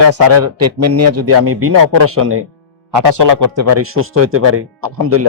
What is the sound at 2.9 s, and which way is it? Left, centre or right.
A man's voice, right.